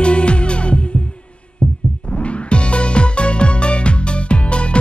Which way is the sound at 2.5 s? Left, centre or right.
Left.